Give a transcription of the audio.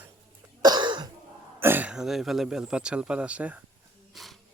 আৰু এইফালে বেলপাত চেলপাত আছে।